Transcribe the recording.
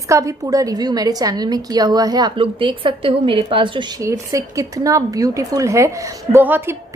इसका भी पूरा रिव्यू मेरे चैनल में किया हुआ है, आप लोग देख सकते हो। मेरे पास जो शेड से कितना ब्यूटीफुल है, बहुत ही।